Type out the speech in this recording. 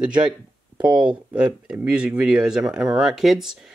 The Jake Paul music videos, am I right, kids?